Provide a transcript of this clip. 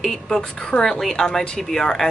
8 books currently on my TBR.